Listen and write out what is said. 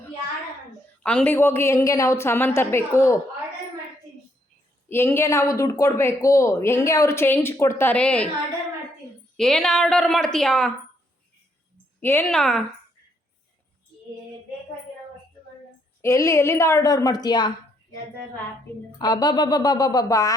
ಅಂಗಡಿಗೆ ಹೋಗಿ ಹೆಂಗೆ ನಾವು ಸಾಮಾನು ತರಬೇಕು? ಆರ್ಡರ್ ಮಾಡ್ತೀನಿ. ಹೆಂಗೆ ನಾವು ದುಡ್ಡು ಕೊಡಬೇಕು? ಹೆಂಗೆ ಅವರು ಚೇಂಜ್ ಕೊಡ್ತಾರೆ? ಆರ್ಡರ್ ಮಾಡ್ತೀನಿ. ಏನು ಆರ್ಡರ್ ಮಾಡ್ತೀಯಾ? ಏನ? ಬೇಕಾಗಿರೋ ವಸ್ತುಗಳನ್ನ. ಎಲ್ಲಿಂದ ಆರ್ಡರ್ ಮಾಡ್ತೀಯಾ? ಯಾವ್ದಾದ್ರು ಆ್ಯಪಿಂದ. ಅಬ್ಬಬ್ಬಬ್ಬಬ್ಬಬ್ಬಬ್ಬ.